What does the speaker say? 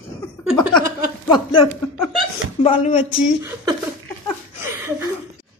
ভালো আছি।